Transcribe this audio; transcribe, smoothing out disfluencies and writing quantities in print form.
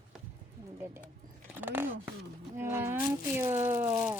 Ang galing. Ayun. Ang cute.